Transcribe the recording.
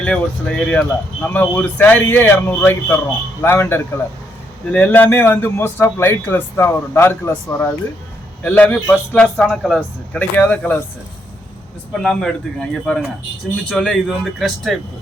ஒரு சில ஏரியாவில் நம்ம ஒரு சாரியே 200 ரூபாய்க்கு தர்றோம். Lavender colour. இதில் எல்லாமே வந்து most of light colours தான் வரும், டார்க் கலர்ஸ் வராது. எல்லாமே ஃபஸ்ட் கிளாஸான கலர்ஸ், கிடைக்காத கலர்ஸ். மிஸ் பண்ணாமல் எடுத்துக்கங்க. இங்கே பாருங்கள், சிம்மிச்சோலே. இது வந்து க்ரஷ் டைப்.